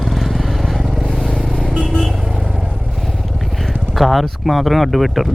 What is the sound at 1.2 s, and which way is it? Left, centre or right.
Vehicle, centre.